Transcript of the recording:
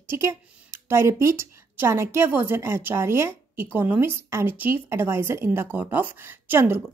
ठीक है, तो I repeat, Chanakya was an acharya, economist and chief adviser in the court of Chandragupta.